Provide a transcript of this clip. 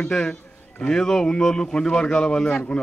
అంటే ఏదో ఉన్నోళ్ళు కొన్ని వర్గాల వాళ్ళే అనుకునే.